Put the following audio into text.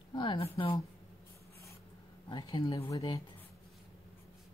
I don't know. I can live with it.